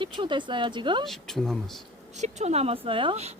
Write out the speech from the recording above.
10초 됐어요, 지금? 10초 남았어. 10초 남았어요.